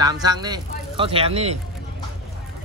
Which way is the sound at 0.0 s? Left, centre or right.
Centre.